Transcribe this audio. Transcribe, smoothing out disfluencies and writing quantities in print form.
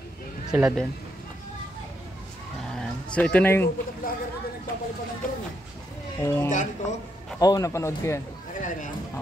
Sila din. Yan. So ito na yung... Oo, oh, napanood ko yan.